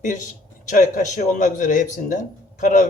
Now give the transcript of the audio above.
Bir çay kaşığı olmak üzere hepsinden. Karabiber.